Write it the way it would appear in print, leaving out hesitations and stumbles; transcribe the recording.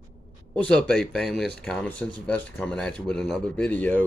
What's up, A family? It's the Common Sense Investor coming at you with another video.